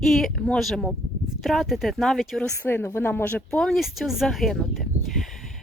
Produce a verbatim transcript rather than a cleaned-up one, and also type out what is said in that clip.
І можемо втратити навіть рослину, вона може повністю загинути.